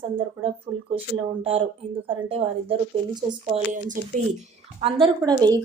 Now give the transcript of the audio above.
అందరూ కూడా ఫుల్ ఖుషిలో ఉంటారు. ఎందుకంటే వారిద్దరూ పెళ్లి చేసుకోవాలి అని చెప్పి అందరూ కూడా వెయ్యి.